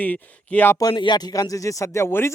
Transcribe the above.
की आपण या ठिकाणचे जे सध्या वरीच.